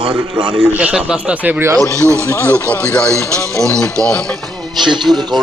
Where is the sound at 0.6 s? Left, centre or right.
Right.